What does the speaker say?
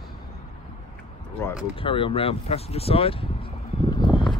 Right, we'll carry on round the passenger side.